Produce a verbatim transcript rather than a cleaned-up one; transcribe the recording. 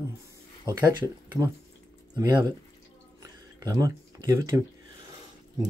I'll catch it. Come on. Let me have it. Come on. Give it to me.